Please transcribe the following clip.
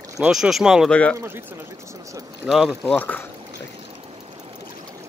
Možeš još malo da ga... Ima žice, na žice se nasadi. Dobro, polako.